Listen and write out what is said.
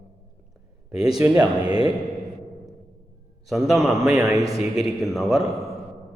യേശുവിന്റെ അമ്മയെ സ്വന്തം അമ്മയായി സ്വീകരിക്കുന്നവർ.